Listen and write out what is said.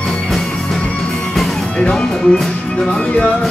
Et dans la bouche de Maria.